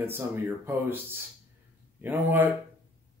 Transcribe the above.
At some of your posts. You know what?